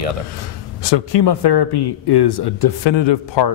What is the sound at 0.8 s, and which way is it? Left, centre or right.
Speech, left.